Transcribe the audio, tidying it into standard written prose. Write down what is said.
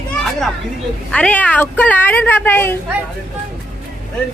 అరే ఒక్కరు ఆడండి రా బాయ్.